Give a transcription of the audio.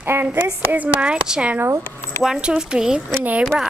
And this is my channel, 123 Renee Rock.